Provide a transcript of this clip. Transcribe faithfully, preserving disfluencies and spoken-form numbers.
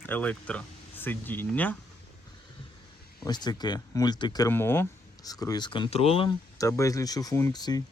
Електросидіння. Ось таке мультикермо з круїз-контролем та безліччю функцій.